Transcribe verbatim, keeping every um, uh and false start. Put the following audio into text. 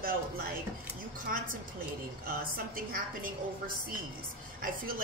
About like you contemplating uh, something happening overseas. I feel like.